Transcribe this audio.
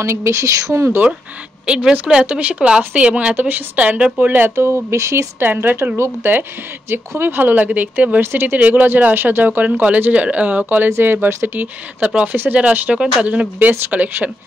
অনেক বেশি সুন্দর। এই ড্রেসগুলো এত বেশি ক্লাসি এবং এত বেশি স্ট্যান্ডার্ড, পরলে এত বেশি স্ট্যান্ডার্ড একটা লুক দেয় যে খুবই ভালো লাগে দেখতে। ভার্সিটিতে রেগুলার যারা আসা যাওয়া করেন, কলেজে ভার্সিটি, তারপর অফিসে যারা আসা যাওয়া করেন, তাদের জন্য বেস্ট কালেকশন।